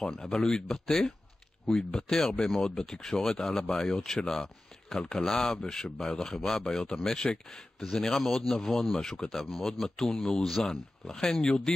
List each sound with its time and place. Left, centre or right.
0.0 s speech: centre